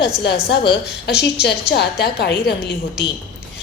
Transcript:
रचलं असावं अशी चर्चा त्या काळी रंगली होती.